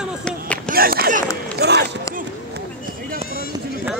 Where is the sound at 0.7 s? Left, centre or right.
Right.